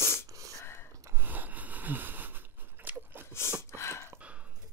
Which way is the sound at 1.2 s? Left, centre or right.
Right.